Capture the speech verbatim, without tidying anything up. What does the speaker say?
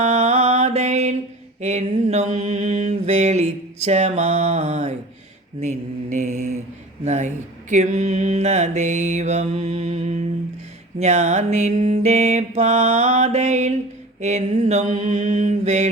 പാതയിൽ എന്നും വെളിച്ചമായി നിന്നെ നയിക്കുന്ന ദൈവം. ഞാൻ നിന്റെ പാതയിൽ എന്നും.